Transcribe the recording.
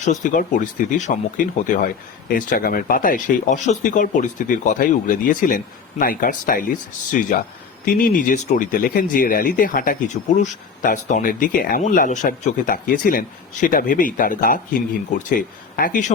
অস্বস্তিকর পরিস্থিতির সম্মুখীন হতে হয়। ইনস্টাগ্রামের পাতায় সেই অস্বস্তিকর পরিস্থিতির কথাই উগরে দিয়েছিলেন নায়িকার স্টাইলিস্ট সৃজা। তিনি নিজের স্টোরিতে লেখেন যে র্যালিতে হাঁটা কিছু পুরুষ তার স্তনের দিকে এমন লালসার চোখে তাকিয়েছিলেন, সেটা ভেবেই তার গা ঘিন ঘিন করছে। একই